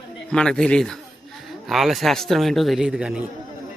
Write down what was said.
మనకు తెలియదు, వాళ్ళ శాస్త్రం ఏంటో తెలియదు కానీ.